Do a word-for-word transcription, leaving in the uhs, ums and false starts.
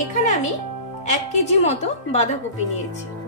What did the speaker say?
এখানে আমি এক কেজি মতো বাঁধাকপি নিয়েছি।